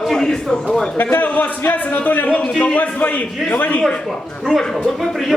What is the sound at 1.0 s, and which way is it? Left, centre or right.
Speech, left.